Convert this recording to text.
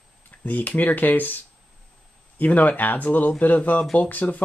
The commuter case, even though it adds a little bit of bulk to the